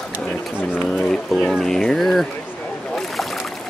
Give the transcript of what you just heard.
Coming right below me here.